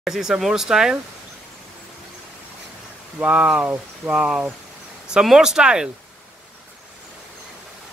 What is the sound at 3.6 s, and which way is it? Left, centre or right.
Speech, right.